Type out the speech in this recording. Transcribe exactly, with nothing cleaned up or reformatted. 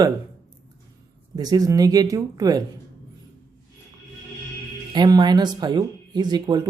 This is negative twelve. M minus five is equal to.